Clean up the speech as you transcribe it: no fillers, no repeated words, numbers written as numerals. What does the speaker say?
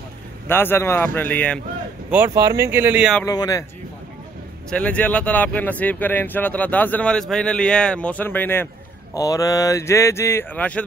10 जानवर आपने लिए हैं, गोट फार्मिंग के लिए लिए आप लोगों ने। चलें जी, अल्लाह ताला आपके नसीब करे इंशाअल्लाह ताला। 10 जानवर इस भाई ने लिए हैं, मोहसिन भाई ने। और ये जी राशिद।